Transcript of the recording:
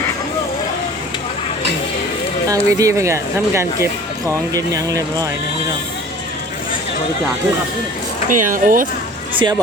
ทางเวทีเพิ่นก็ทำการเก็บของเก็บหยังเรียบร้อยนะพี่น้อง บริจาคด้วยครับ ไม่หยังโอ้เสียบ่